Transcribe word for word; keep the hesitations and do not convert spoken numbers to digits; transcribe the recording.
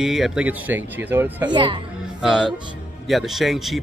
I think it's Shang-Chi. Is that what it's called? Yeah. Uh, yeah, the Shang-Chi.